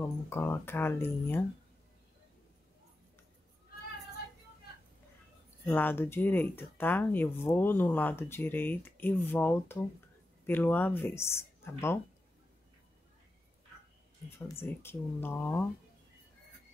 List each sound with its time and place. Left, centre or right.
0.0 s speech: centre
5.7 s speech: centre
14.6 s speech: centre